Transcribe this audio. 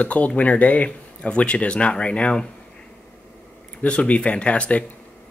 A cold winter day, of which it is not right now, this would be fantastic.